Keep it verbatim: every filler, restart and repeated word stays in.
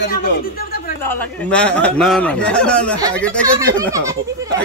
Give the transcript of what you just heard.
না না না না না, আগে টাকা দিও না।